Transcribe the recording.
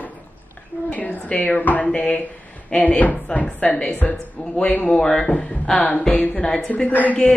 Tuesday or Monday, and it's like Sunday, so it's way more days than I typically get.